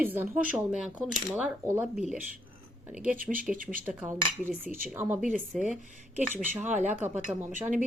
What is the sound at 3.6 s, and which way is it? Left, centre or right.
Cutlery, right.